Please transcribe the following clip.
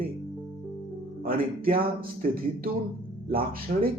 आणि त्या स्थितीतून लाक्षणिक.